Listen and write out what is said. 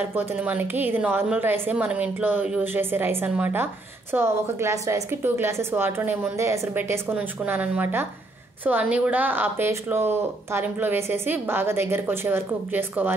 సరిపోతుంది మనకి. ఇది నార్మల్ రైసే, మనం ఇంట్లో యూజ్ చేసే రైస్ అనమాట. సో ఒక గ్లాస్ రైస్కి 2 గ్లాసెస్ వాటర్ నేను ముందే ఎసరు పెట్టేసుకొని ఉంచుకున్నాను అనమాట. సో అన్నీ కూడా ఆ పేస్ట్లో తాలింపులో వేసేసి బాగా దగ్గరకు వచ్చే వరకు కుక్ చేసుకోవాలి.